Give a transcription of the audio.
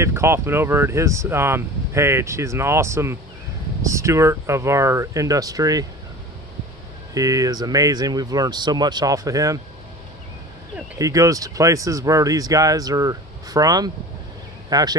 Dave Kaufman over at his page. He's an awesome steward of our industry. He is amazing. We've learned so much off of him. Okay. He goes to places where these guys are from. Actually